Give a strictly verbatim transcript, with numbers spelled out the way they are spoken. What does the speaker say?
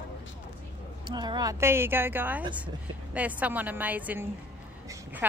All right, there you go, guys. There's someone amazing.